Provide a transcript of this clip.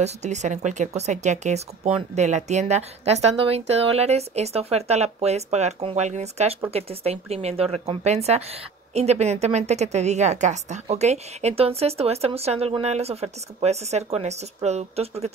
Puedes utilizar en cualquier cosa, ya que es cupón de la tienda. Gastando $20, esta oferta la puedes pagar con Walgreens Cash porque te está imprimiendo recompensa, independientemente que te diga gasta, ¿ok? Entonces te voy a estar mostrando algunas de las ofertas que puedes hacer con estos productos porque